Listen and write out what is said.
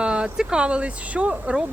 Цікавились, що робить.